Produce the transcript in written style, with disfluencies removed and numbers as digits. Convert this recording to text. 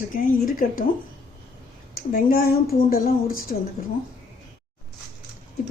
இருக்கேன், இருக்கட்டும். வெங்காயம் பூண்டெல்லாம் உரிச்சிட்டு வந்துக்கிறோம். இப்போ.